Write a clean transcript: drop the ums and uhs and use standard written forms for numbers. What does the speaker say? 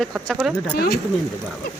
খরচা করে। ডাটাগুলো তো মেন রে বাবা।